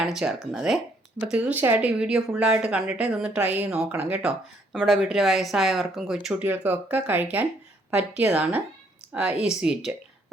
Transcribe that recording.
ചേർക്കുന്നത്. അപ്പോൾ തീർച്ചയായിട്ടും ഈ വീഡിയോ ഫുള്ളായിട്ട് കണ്ടിട്ട് ഇതൊന്ന് ട്രൈ ചെയ്ത് നോക്കണം കേട്ടോ. നമ്മുടെ വീട്ടിലെ വയസ്സായവർക്കും കൊച്ചുകുട്ടികൾക്കും ഒക്കെ കഴിക്കാൻ പറ്റിയതാണ് ഈ സ്വീറ്റ്.